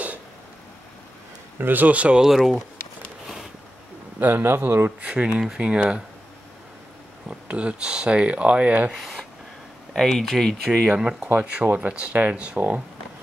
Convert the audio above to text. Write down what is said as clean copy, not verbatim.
And there's also another little tuning thing, what does it say? IFAGG, I'm not quite sure what that stands for.